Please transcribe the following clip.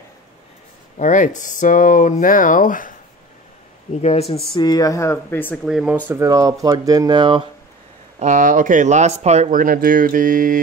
All right, so now you guys can see I have basically most of it all plugged in now. Okay, last part, we're gonna do the